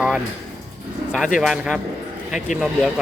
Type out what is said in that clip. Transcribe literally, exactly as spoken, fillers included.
อน สามสิบวันครับ ให้กินนมเหลืองก่อน.